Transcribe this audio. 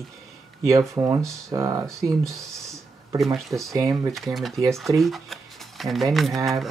Earphones seems pretty much the same which came with the S3. And then you have